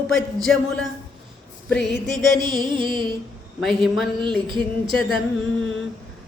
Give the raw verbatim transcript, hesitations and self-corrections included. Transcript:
పద్యముల ప్రీతిగని మహిమల్ లిఖించెదన్.